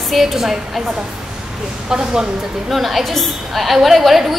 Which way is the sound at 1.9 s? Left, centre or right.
Centre.